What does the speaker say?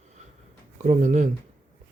그러면은